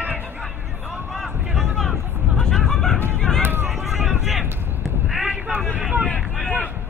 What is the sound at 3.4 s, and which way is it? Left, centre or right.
Run, right.